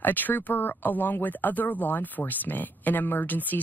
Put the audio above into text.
A trooper, along with other law enforcement and emergency